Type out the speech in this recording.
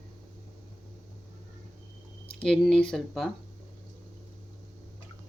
ಎಣ್ಣೆ ಸ್ವಲ್ಪ.